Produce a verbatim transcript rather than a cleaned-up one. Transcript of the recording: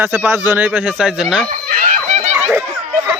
আছে পাঁচজন, এই পাশে চারজন না?